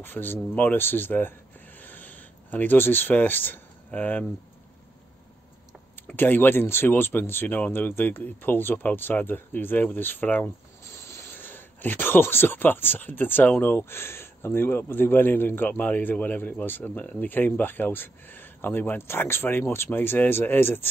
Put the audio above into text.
And Morris is there, and he does his first gay wedding, two husbands, you know, and he pulls up outside he's there with his frown, and he pulls up outside the town hall, and they went in and got married or whatever it was, and they came back out, and they went, "Thanks very much, mate. Here's a